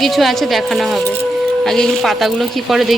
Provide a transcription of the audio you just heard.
কিছু আছে দেখানো হবে। আগে এগুলো পাতাগুলো কি করে দেখি।